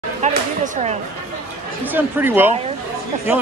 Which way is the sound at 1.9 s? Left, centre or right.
Centre.